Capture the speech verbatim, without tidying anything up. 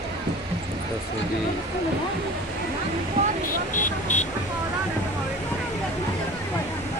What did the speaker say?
Kasauli.